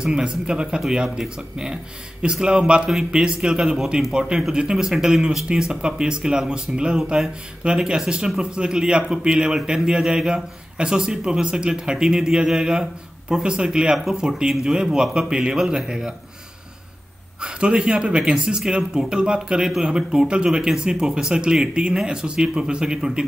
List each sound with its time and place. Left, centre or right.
0.0 s speech: centre
17.4 s speech: centre